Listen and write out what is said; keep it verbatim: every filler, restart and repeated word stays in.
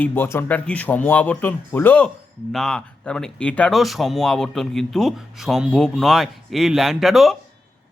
বচনটার কি সম আবর্তন হলো না? তার মানে এটারও সম আবর্তন কিন্তু সম্ভব নয়, এই লাইনটারও।